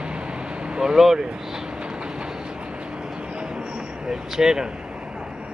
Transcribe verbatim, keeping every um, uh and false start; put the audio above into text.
Colores. E cheiran.